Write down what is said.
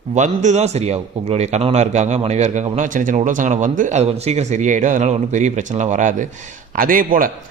வந்து தான் சரியாகும். உங்களுடைய கணவனாக இருக்காங்க, மனைவியாக இருக்காங்க அப்படின்னா சின்ன சின்ன உடல் சங்கடம் வந்து அது கொஞ்சம் சீக்கிரம் சரியாயிடும். அதனால் ஒன்றும் பெரிய பிரச்சனைலாம் வராது. அதே போல்.